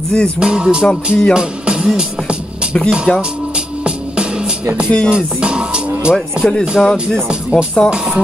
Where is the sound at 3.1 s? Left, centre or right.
Centre.